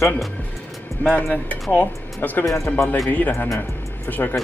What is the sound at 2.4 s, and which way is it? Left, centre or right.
Speech, left.